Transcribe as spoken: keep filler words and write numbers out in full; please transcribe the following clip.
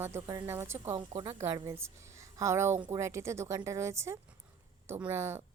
আমার দোকানের নাম হচ্ছে কঙ্কনা গার্মেন্টস। হাওড়া অঙ্কুরহাটিতে দোকানটা রয়েছে। তোমরা।